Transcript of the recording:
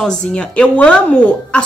Sozinha. Eu amo a